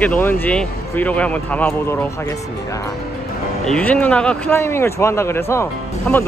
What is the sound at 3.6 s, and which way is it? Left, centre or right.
Speech, centre.